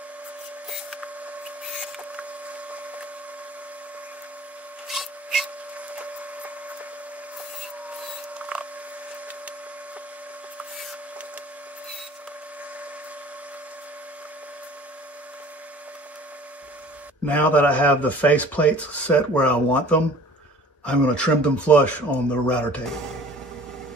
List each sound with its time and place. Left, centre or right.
2.1 s wood: right
4.8 s rub: centre
5.8 s wood: right
8.4 s a sound: centre
17.3 s speech: left